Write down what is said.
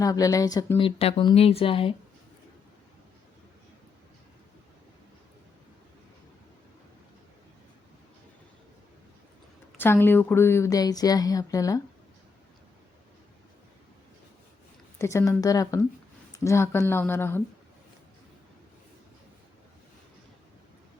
आपल्याला याच्यात मीठ टाकून घ्यायचं आहे. चांगली उकडू येऊ द्यायची आहे आपल्याला. त्याच्यानंतर आपण झाकण लावणार आहोत.